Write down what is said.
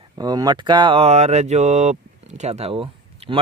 मटका और जो क्या था वो।